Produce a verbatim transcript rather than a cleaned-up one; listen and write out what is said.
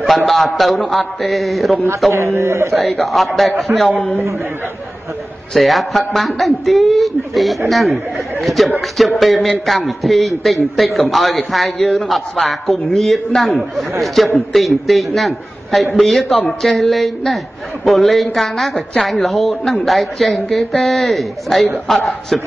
ប៉ុន្តែដល់ទៅនោះអត់ទេ រំទុំស្អីក៏អត់ដែរ ខ្ញុំស្រាផឹកបានដែរបន្តិចបន្តិចហ្នឹង ខ្ជិបខ្ជិបពេលមានកម្មវិធីបន្តិចបន្តិច កុំឲ្យគេថាយើងនឹងអត់ស្វាគមន៍ញាតហ្នឹង ខ្ជិបបន្តិចបន្តិចហ្នឹង។ ហើយបៀក៏មិនចេះលេងដែរ បើលេងកាលណាក៏ចាញ់រហូតហ្នឹង មិនដែលចេះគេទេ ស្អីក៏អត់។